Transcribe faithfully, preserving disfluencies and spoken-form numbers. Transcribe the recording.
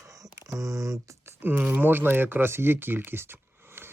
М, м, Можна, якраз є кількість.